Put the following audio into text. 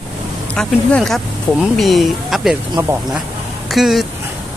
อ่ะเพื่อนๆครับ ผมมีอัปเดตมาบอกนะ คือ